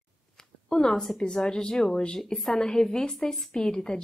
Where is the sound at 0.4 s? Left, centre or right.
Centre.